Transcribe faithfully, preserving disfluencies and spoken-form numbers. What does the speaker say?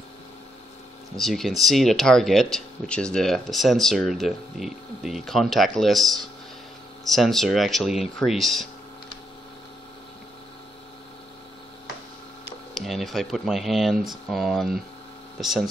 As you can see, the target, which is the, the sensor, the, the, the contactless sensor, actually increase. And if I put my hands on the sensor,